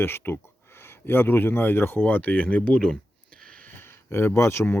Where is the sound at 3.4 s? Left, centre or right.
Centre; by 4.8 s left.